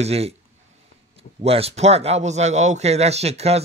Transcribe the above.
Is it West Park? I was like, okay, that's your cousin.